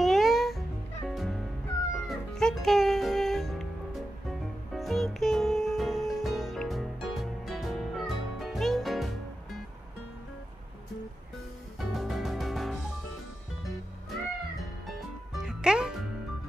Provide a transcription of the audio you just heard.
카카. 아이고. 갈까?